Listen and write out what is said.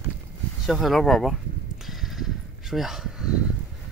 小海螺宝宝，是呀。